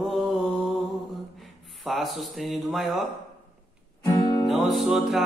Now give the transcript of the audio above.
Fá sustenido maior. Não, eu sou outra.